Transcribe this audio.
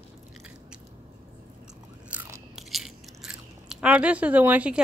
Oh, this is the one she kept.